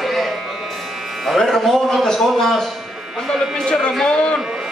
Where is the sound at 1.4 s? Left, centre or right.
Centre.